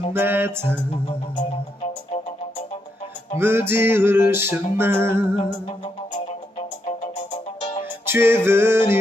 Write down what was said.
Matin me dire le chemin. Tu es venu.